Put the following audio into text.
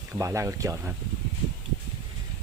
กระบะลากรถเกี่ยวนะครับ